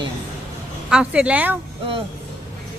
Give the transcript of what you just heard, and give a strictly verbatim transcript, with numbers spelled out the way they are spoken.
เอาเสร็จแล้ว เออ